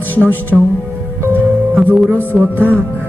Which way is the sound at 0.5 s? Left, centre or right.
Centre.